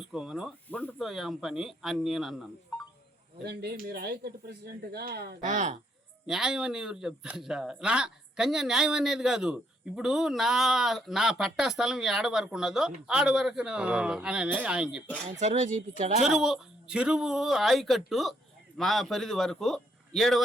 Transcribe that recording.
చూసుకోమను, గుంటతో ఏం పని అని నేను అన్నాను. అదండి, మీరు ఆయకట్టు ప్రెసిడెంట్ గా న్యాయం అని ఎవరు చెప్తారు సార్? నా కన్యా న్యాయం అనేది కాదు. ఇప్పుడు నా నా పట్టా స్థలం ఏడ వరకు ఉన్నదో ఆడ వరకు అని ఆయన చెప్పారు. ఆయన సర్వే చేయించాడా? చెరువు ఆయకట్టు మా పరిధి వరకు ఏడు.